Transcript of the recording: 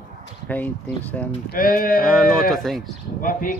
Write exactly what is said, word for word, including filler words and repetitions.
Paintings and a lot of things. Vad fick?